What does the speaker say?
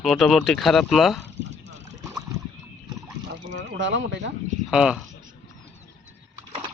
মোটামুটি খারাপ না। উঠালাম ওটাই না? হ্যাঁ।